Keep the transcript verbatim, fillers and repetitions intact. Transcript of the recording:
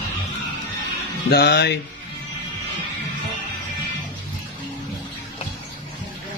Day.